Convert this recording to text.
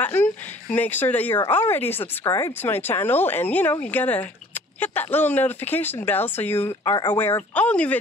Button. Make sure that you're already subscribed to my channel, and you know, you gotta hit that little notification bell so you are aware of all new videos.